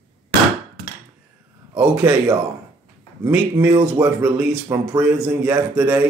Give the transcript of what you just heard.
Okay, y'all. Meek Mill was released from prison yesterday.